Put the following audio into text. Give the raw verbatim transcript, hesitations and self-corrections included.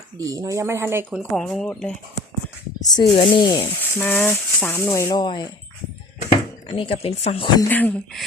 ดีเนาะยังไม่ทันได้ขนของลงรถเลย เสือนี่มาสามหน่วยร้อย อันนี้ก็เป็นฝั่งคนนั่ง